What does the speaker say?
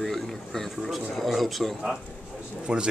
Preparing for it. So I hope so. What is